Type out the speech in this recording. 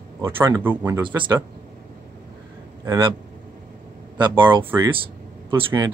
Or trying to boot Windows Vista, and that bar will freeze. Blue screen of